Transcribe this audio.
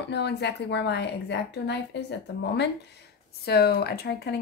I don't know exactly where my X-Acto knife is at the moment, so I tried cutting